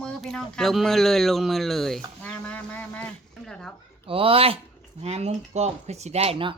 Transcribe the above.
มือพี่น้องค่ะ ลงมือเลย ลงมือเลย มา มา มา มา แล้วครับ โอ้ย หามุมกล้องคือสิได้เนาะ